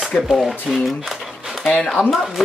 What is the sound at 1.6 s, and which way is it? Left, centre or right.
Speech, left.